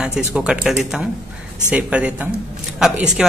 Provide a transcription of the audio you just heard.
से इसको कट कर देता हूँ, सेव कर देता हूँ। अब इसके बाद।